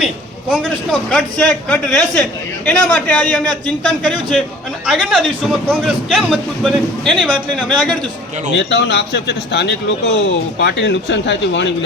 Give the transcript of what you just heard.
કોંગ્રેસનો ગઢ છે, ગઢ રહેશે. એના માટે આજે અમે આ ચિંતન કર્યું છે અને આગળના દિવસોમાં કોંગ્રેસ કેમ મજબૂત બને એની વાત લઈને અમે આગળ જશું. નેતાઓનો આક્ષેપ છે કે સ્થાનિક લોકો પાર્ટીને નુકસાન થાય તે વાણી.